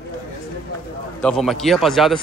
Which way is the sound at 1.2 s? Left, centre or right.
Centre.